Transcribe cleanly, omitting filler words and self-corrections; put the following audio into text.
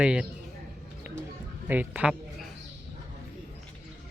รดพับ